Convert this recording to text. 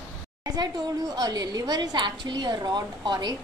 As I told you earlier, liver is actually a rod or a